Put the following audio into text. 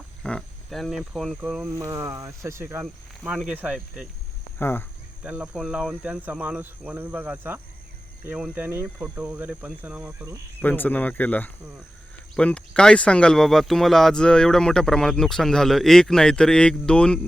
त्यांनी फोन करून शशिकांत मांडगे साहेब ते त्यांना फोन लावून त्यांचा माणूस वन विभागाचा येऊन त्यांनी फोटो वगैरे पंचनामा करून पंचनामा केला. हं. पण काय सांगाल बाबा, तुम्हाला आज एवढ्या मोठ्या प्रमाणात नुकसान झालं, एक नाही तर एक दोन.